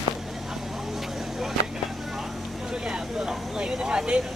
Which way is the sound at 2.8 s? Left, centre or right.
Centre.